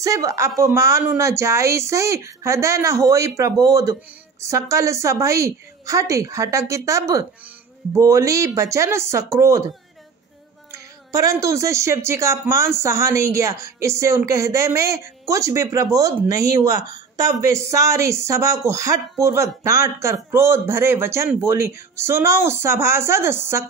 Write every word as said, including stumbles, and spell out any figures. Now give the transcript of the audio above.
शिव अपमानु न जाई सही, हृदय न होई प्रबोध। सकल सभई हटि हटकि तब, बोली बचन सक्रोध। परंतु उनसे शिव जी का अपमान सहा नहीं गया, इससे उनके हृदय में कुछ भी प्रबोध नहीं हुआ। तब वे सारी सभा को हठ पूर्वक डांट कर क्रोध भरे वचन बोली, सुनो सभासद।